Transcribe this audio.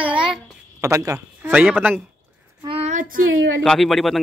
पतंग का सही है पतंग? हाँ अच्छी है ये वाली। काफ़ी बड़ी पतंग।